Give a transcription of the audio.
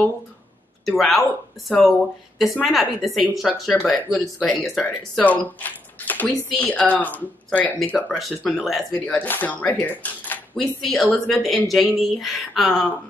Throughout. So this might not be the same structure, but we'll just go ahead and get started. So we see, sorry, I got makeup brushes from the last video I just filmed right here. We see Elizabeth and Jamie.